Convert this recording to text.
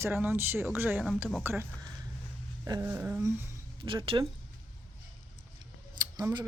Rano dzisiaj ogrzeje nam te mokre rzeczy. No może.